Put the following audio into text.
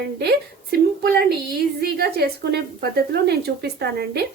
అండి. Simple and ఈజీగా చేసుకునే పద్ధతిలో నేను చూపిస్తానండి.